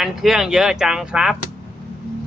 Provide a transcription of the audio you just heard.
เครื่องเยอะจังครับ